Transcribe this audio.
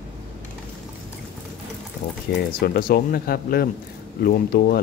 โอเค ส่วนผสมนะครับ เริ่มรวมตัว